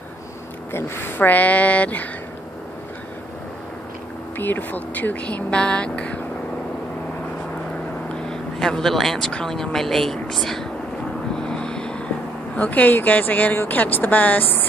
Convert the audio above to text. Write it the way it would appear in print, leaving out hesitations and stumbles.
Then Fred. Beautiful 2 came back. I have little ants crawling on my legs. Okay, you guys, I gotta go catch the bus.